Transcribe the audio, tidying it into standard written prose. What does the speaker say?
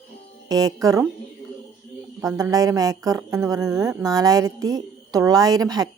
ഏക്കറും 12,000 acre എന്ന് പറയുന്നത് 4900.